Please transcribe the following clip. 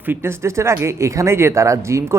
Fitness টেস্টের আগে এখানে যে তারা জিম।